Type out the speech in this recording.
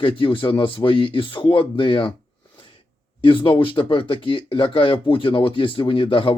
Откатился на свои исходные. І знову ж тепер таки лякає Путіна, от якщо ви не договоритесь.